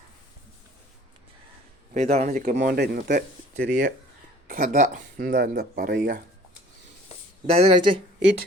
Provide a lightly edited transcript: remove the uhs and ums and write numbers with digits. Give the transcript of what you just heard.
അപ്പോൾ ഇതാണ് ചിക്കൻ മോന്റെ ഇന്നത്തെ ചെറിയ കഥ. എന്താ പറയുക, ഇതായത് കഴിച്ചേ, ഈറ്റ്.